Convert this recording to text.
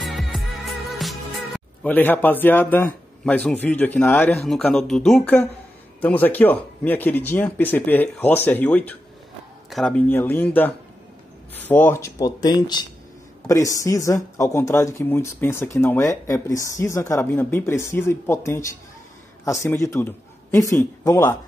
Olha aí, rapaziada, mais um vídeo aqui na área, no canal do Duduca. Estamos aqui, ó, minha queridinha PCP Rossi R8. Carabininha linda, forte, potente, precisa, ao contrário do que muitos pensam que não é, é precisa, carabina bem precisa e potente acima de tudo. Enfim, vamos lá.